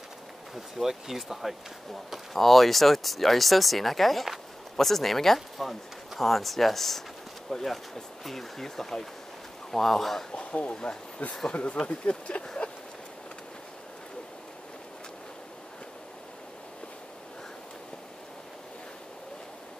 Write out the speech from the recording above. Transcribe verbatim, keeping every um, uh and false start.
Cuz he like he used to hike a lot. Oh, you still are you still seeing that guy? Yep. What's his name again? Hans. Hans, yes. But yeah, he he used to hike. Wow. A lot. Oh man, this photo's really good.